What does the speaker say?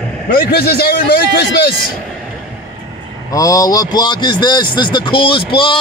Merry Christmas, Erin. Merry Christmas. Oh, what block is this? This is the coolest block.